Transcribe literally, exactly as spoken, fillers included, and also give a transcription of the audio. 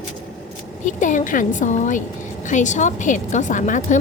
พริกแดงหั่นซอย ใครชอบเผ็ดก็สามารถเพิ่ม